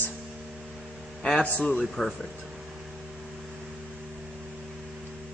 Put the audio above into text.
Absolutely perfect.